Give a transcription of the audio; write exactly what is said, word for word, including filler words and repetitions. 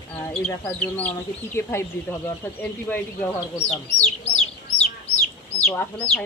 এই ব্যথার জন্য আমাকে টিকে ফাইভ দিতে হবে, অর্থাৎ অ্যান্টিবায়োটিক ব্যবহার করতাম। তো আসলে।